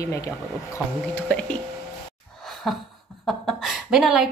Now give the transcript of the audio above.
मैं क्या करूँ, खाऊंगी तो है ही। बिना लाइट।